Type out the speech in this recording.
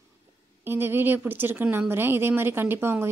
இந்த வீடியோ பிடிச்சிருக்குன்னு நம்புகிறேன். இதே மாதிரி கண்டிப்பாக உங்கள்